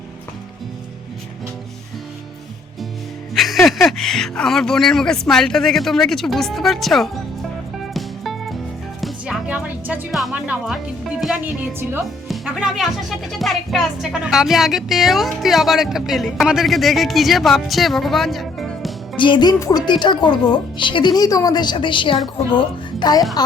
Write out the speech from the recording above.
আমার বোনের মুখে স্মাইলটা দেখে তোমরা কিছু বুঝতে পারছো? যে আগে আমার ইচ্ছা ছিল আমার নেওয়ার, কিন্তু দিদিরা নিয়ে নিয়েছিল। এখন আমি আসার সাথে সাথে আরেকটা আসছে, কারণ আমি আগে পেয়েও তুই আবার একটা পেলি। আমাদেরকে দেখে কি যে ভাবছে ভগবান জানে। যেদিন ফুর্তিটা করব সেদিনই তোমাদের সাথে শেয়ার করব, তাই।